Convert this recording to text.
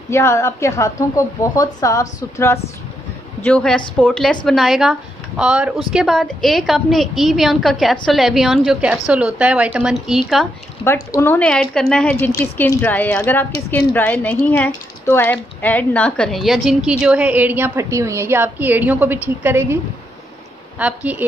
यह आपके हाथों को बहुत साफ़ सुथरा जो है स्पॉटलेस बनाएगा। और उसके बाद एक आपने ईवियन का कैप्सूल, एवियन जो कैप्सूल होता है विटामिन ई का, बट उन्होंने ऐड करना है जिनकी स्किन ड्राई है। अगर आपकी स्किन ड्राई नहीं है तो ऐड ना करें, या जिनकी जो है एड़ियाँ फटी हुई हैं, ये आपकी एड़ियों को भी ठीक करेगी, आपकी।